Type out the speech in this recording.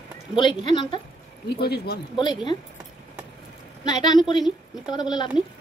বলেই দি, হ্যাঁ নামটা তুই করেছিস বল। বলেই দি, হ্যাঁ না এটা আমি করিনি, মিথ্যা কথা বলে লাভ নেই।